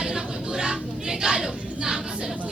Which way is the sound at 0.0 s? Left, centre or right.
Right.